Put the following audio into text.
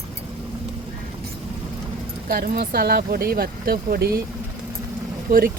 கரம் மசாலா பொடி, வத்த பொடி, பொறுக்கி.